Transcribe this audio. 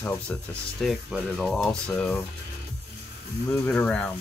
Helps it to stick, but it'll also move it around.